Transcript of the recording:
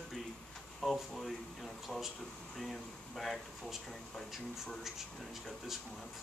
Be hopefully, close to being back to full strength by June 1st. He's got this month.